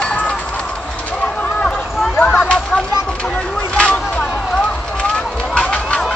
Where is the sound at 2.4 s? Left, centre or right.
Centre.